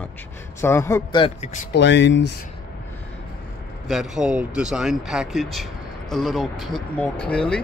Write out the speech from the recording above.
So I hope that explains that whole design package a little more clearly.